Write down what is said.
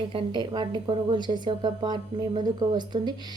కంటే వాటిని కొనుగోలు చేసే ఒక పార్ట్ మీ ముందుకు వస్తుంది.